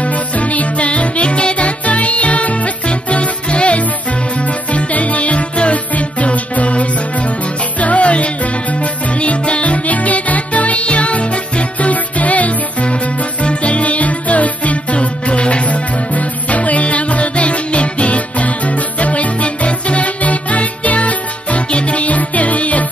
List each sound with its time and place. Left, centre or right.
0.0 s music: left